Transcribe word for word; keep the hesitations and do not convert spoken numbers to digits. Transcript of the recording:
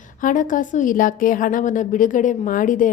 ಹಣಕಾಸು ಇಲಾಖೆ ಹಣವನ್ನು ಬಿಡುಗಡೆ ಮಾಡಿದೆ.